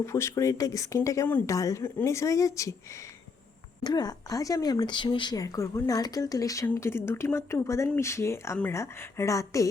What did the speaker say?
ফুসকুড়িটা স্কিনটা কেমন ডালনেস হয়ে যাচ্ছে। বন্ধুরা, আজ আমি আপনাদের সঙ্গে শেয়ার করব নারকেল তেলের সঙ্গে যদি দুটি মাত্র উপাদান মিশিয়ে আমরা রাতে